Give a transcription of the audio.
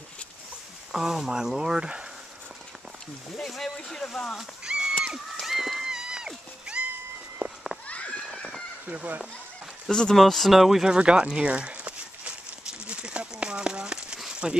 Oh my lord. Hey, maybe we should have, Should have what? This is the most snow we've ever gotten here. Just a couple of rocks. Like.